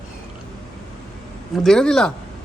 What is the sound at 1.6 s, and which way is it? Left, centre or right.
Speech, centre.